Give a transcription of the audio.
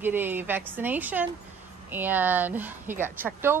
Get a vaccination, and he got checked over.